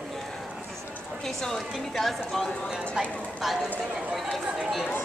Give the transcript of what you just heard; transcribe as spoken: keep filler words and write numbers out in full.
Okay, so can you tell us about the type of paddles that you're ordering underneath?